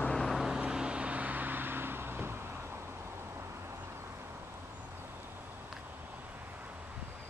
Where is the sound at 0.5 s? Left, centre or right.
Centre; by 2.3 s right.